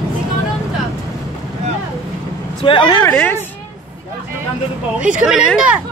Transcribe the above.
Swear, oh, here it is. He's coming under.